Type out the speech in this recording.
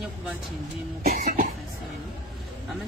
Kuba nti ndi mu press conference eno.